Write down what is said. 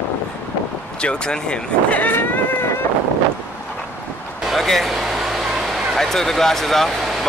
Joke's on him. Okay, I took the glasses off.